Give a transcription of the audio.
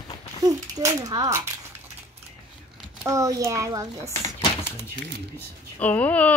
Good hot. Oh yeah, I love this. Oh.